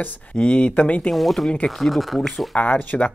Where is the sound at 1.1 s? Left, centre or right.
Centre.